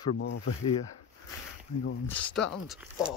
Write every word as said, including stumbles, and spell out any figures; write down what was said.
From over here, I go and stand. Oh.